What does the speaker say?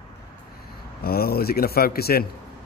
Oh, is it going to focus in?